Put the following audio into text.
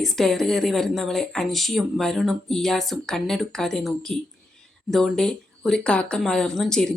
Stair കയറി വരുന്നവളെ അൻഷിയും വരുണും ഇയാസും കണ്ണെടുക്കാതെ നോക്കി. ദോണ്ടേ ഒരു കാക്ക മലർന്നും ചെരിഞ്ഞും.